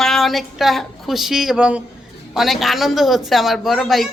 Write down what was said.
মা অনেকটা খুশি এবং অনেক আনন্দ হচ্ছে আমার বড় ভাই।